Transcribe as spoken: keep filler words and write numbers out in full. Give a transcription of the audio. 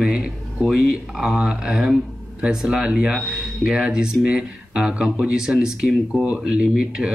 में कोई अहम फैसला लिया गया, जिसमें कंपोजिशन स्कीम को लिमिट।